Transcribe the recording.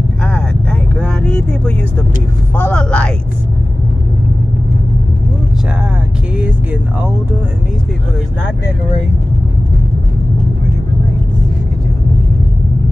God dang, girl, these people used to be full of lights. Ooh, child, kids getting older and these people is not decorating. Whatever lights. Good job.